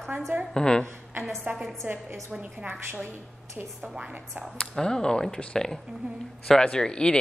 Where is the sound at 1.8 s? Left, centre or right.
Right.